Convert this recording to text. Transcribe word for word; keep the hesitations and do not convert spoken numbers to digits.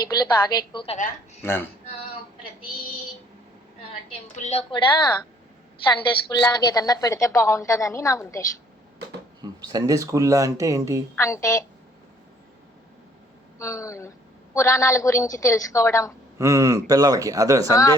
Bible బాగా ఎక్కువ కదా. నాన్న. ఆ, ప్రతి ఆ, టెంపుల్లో కూడా సండే స్కూల్ లాగా ఏదన్నా పెడితే బాగుంటదని నా ఉద్దేశం. సండే స్కూల్లో అంటే ఏంటి? అంటే ఉమ్, పురాణాల గురించి తెలుసుకోవడం. ఉమ్, పిల్లలకి అదే సండే.